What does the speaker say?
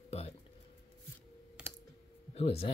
But who is that?